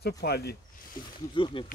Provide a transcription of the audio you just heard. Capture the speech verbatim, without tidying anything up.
Co pali? Brzuch mnie.